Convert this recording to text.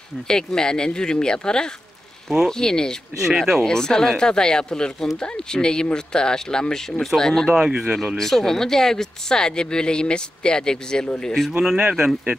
Ekmeğine dürüm yaparak Bu yenir. Bunlar. Şeyde olur, değil mi? Salata da yapılır bundan. İçine yumurta haşlanmış yumurtayla. Sohumu daha güzel oluyor. Sohumu daha güzel, sade böyle yemesi daha da güzel oluyor. Biz bunu nereden